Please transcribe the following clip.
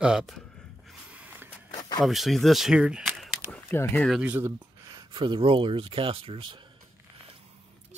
Up. Obviously this here, down here, these are for the rollers, the casters.